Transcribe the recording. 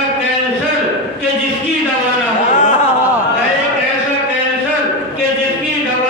Cancer के जिसकी दवा ना हो, है एक ऐसा कैंसर के जिसकी दवा।